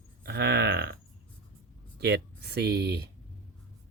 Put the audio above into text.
574